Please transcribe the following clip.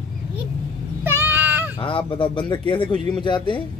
हाँ आप बताओ बंदर कैसे खुजली मचाते हैं?